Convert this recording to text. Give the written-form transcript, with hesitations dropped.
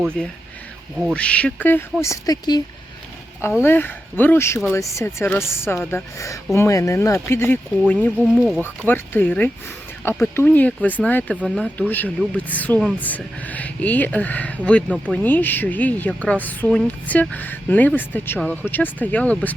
Горщики ось такі. Але вирощувалася ця розсада в мене на підвіконні в умовах квартири. А петунія, як ви знаєте, вона дуже любить сонце. І видно по ній, що їй якраз сонця не вистачало, хоча стояла без.